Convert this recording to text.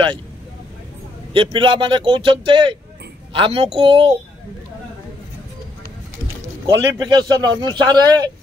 ଏ ପିଲାମାନେ କହୁଛନ୍ତି, ଆମକୁ କ୍ୱାଲିଫିକେସନ ଅନୁସାରେ।